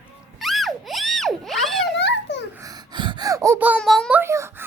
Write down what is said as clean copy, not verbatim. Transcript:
Abla ne oldu? O bambam var ya.